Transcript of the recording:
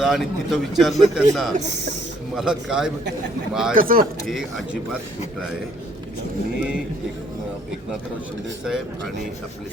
आणि तिथं विचारलं त्यांना मला काय हे अजिबात खोटं आहे. मी एकनाथराव शिंदे साहेब आणि आपले.